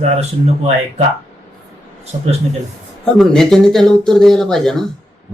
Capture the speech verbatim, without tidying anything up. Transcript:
आरक्षण नको आहे का, असा प्रश्न केला. हा, मग नेत्यांनी त्याला उत्तर द्यायला पाहिजे ना.